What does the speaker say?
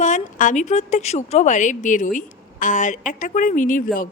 আমি প্রত্যেক শুক্রবারে বেরোই আর একটা করে মিনি ব্লগ।